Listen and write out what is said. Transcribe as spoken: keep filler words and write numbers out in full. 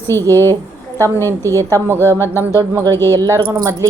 ಸೊಸಿಗೆ, ತಮ್ಮನ ಹೆಂಡ್ತಿಗೆ, ತಮ್ಮಗೆ ಮತ್ತು ನಮ್ಮ ದೊಡ್ಡ ಮಗಳಿಗೆ ಎಲ್ಲರ್ಗು ಮೊದ್ಲಿಗೆ.